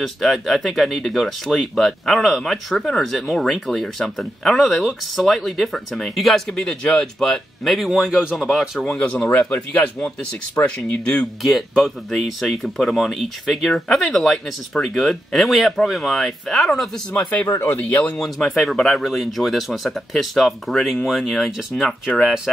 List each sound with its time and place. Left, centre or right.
0.0 s speech: centre
8.8 s speech: centre
11.4 s speech: centre
17.1 s speech: centre
17.5 s speech: left
17.8 s speech: centre
18.2 s speech: centre